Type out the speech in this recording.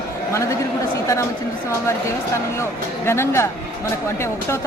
మన దగ్గర కూడా సీతారామచంద్ర స్వామి వారి దేవస్థానంలో ఘనంగా మనకు అంటే 1వ.